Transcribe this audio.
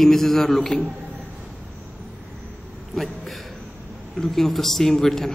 Images are looking of the same width and